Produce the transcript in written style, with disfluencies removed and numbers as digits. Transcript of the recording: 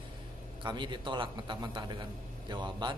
Kami ditolak mentah-mentah dengan jawaban.